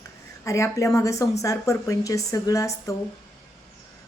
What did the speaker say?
अरे, आपल्या मागं संसार परपंच सगळं असतो.